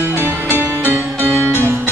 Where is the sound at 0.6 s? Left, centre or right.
Right.